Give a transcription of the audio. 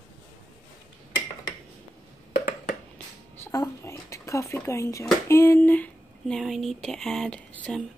Alright, coffee grinds are in. Now I need to add some